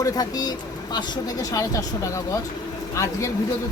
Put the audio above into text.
করে থাকি 500 থেকে 450 টাকা গজ। আজকের ভিডিওতে।